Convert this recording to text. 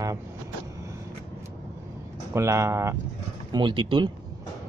Con la multitool.